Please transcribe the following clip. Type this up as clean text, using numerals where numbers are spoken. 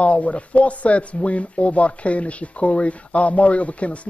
With a 4-set win over Kei Nishikori. Murray overcame a